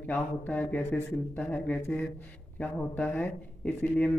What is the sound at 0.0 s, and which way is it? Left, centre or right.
Speech, centre.